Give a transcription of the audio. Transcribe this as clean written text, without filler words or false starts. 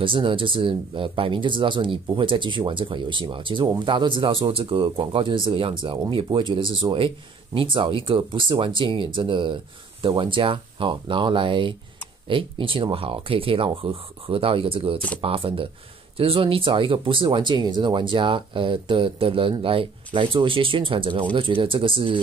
可是呢，就是摆明就知道说你不会再继续玩这款游戏嘛。其实我们大家都知道说这个广告就是这个样子啊，我们也不会觉得是说，哎，你找一个不是玩剑影远征的玩家，好，然后来，哎，运气那么好，可以让我合到一个这个8分的，就是说你找一个不是玩剑影远征的玩家，的人来做一些宣传怎么样？我们都觉得这个是。